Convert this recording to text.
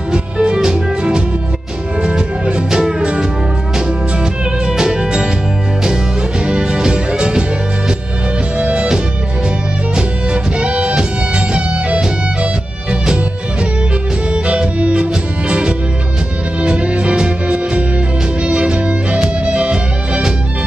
(no speech)